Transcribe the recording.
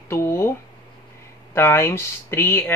2 times 3.